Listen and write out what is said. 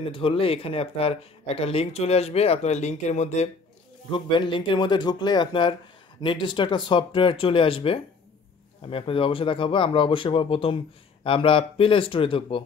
ধরলে এখানে আপনার একটা লিঙ্ক চলে আসবে, আপনার লিঙ্কের মধ্যে ঢুকবেন। লিঙ্কের মধ্যে ঢুকলে আপনার নির্দিষ্ট একটা সফটওয়্যার চলে আসবে। আমি আপনাদের অবশ্যই দেখাবো। আমরা অবশ্যই প্রথম আমরা প্লে স্টোরে ঢুকবো।